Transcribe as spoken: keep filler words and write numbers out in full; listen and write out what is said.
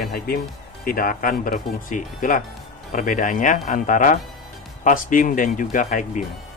High beam tidak akan berfungsi. Itulah perbedaannya antara pass beam dan juga high beam.